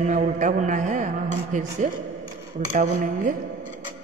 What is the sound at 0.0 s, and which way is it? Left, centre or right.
Speech, right.